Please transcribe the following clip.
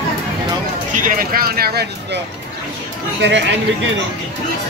You know, she could have been counting that register instead of in the beginning.